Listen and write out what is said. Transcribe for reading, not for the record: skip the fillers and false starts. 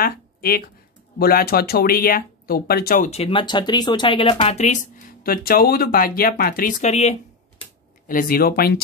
1. બોલો, આ 6 6 ઉડી ગયા, તો ઉપર 14, છેદમાં 36 ઓછા 1 એટલે 35. તો 14 ભાગ્યા 35 કરીએ એટલે 0.